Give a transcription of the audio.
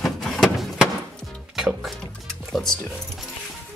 Coke. Let's do it.